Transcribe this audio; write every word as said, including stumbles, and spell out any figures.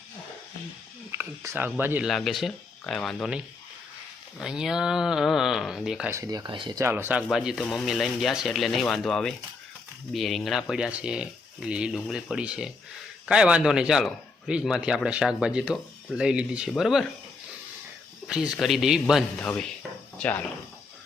કંઈક શાકભાજી જ લાગે છે, કાંઈ વાંધો નહીં. અહીંયા દેખાય છે, દેખાય છે. ચાલો, શાકભાજી તો મમ્મી લઈને ગયા છે એટલે નહીં વાંધો આવે. બે રીંગણા પડ્યા છે, લીલી ડુંગળી પડી છે, કાંઈ વાંધો નહીં. ચાલો, ફ્રીજમાંથી આપણે શાકભાજી તો લઈ લીધી છે, બરાબર. ફ્રીજ કરી દેવી બંધ હવે. ચાલો.